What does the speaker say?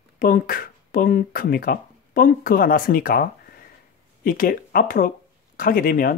펑크입니까? 펑크가 났으니까 이렇게 앞으로 가게 되면.